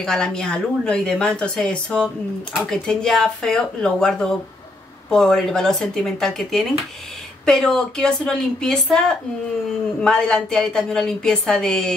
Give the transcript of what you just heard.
Regala a mis alumnos y demás, entonces eso, aunque estén ya feos, lo guardo por el valor sentimental que tienen. Pero quiero hacer una limpieza, más adelante haré también una limpieza de